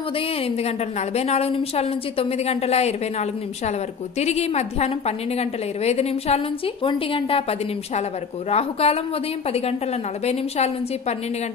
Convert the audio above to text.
ఉదయం 8:44 నుంచి 9:24 వరకు, తిరిగి మధ్యాహ్నం 12:25 నుంచి 1:10 వరకు. రాహుకాలం ఉదయం 10:40 నుంచి 12.